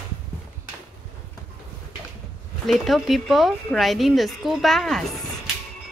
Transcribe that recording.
Little people riding the school bus.